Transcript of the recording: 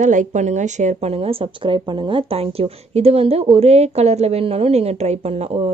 Like பண்ணுங்கள், share பண்ணுங்கள், subscribe பண்ணுங்கள். Thank you. இது வந்து ஒரே கலரில் வேணும்னாலும் நீங்கள் ட்ரை பண்ணலாம்.